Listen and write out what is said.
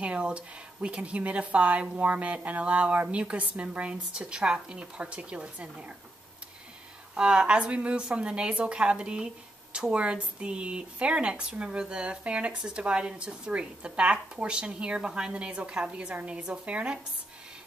Inhaled, we can humidify, warm it, and allow our mucous membranes to trap any particulates in there. As we move from the nasal cavity towards the pharynx, remember the pharynx is divided into three. The back portion here behind the nasal cavity is our nasal pharynx.